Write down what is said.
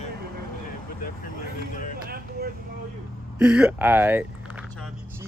Put that premium in there. All right.